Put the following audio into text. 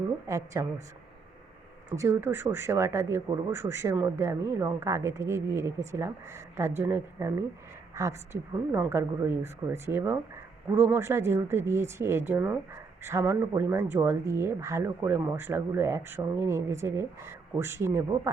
গুঁড়ো 1 চামচ। যেহেতু সর্ষে বাটা দিয়ে করব, সর্ষের মধ্যে আমি লঙ্কা আগে থেকেই দিয়ে রেখেছিলাম, তার জন্য এখানে আমি হাফ স্পুন লঙ্কার গুঁড়ো ইউজ করেছি। এবং গুঁড়ো মশলা যেহেতু দিয়েছি, এর জন্য সামান্য পরিমাণ জল দিয়ে ভালো করে মশলাগুলো একসঙ্গে নেড়ে চেড়ে কষিয়ে নেব।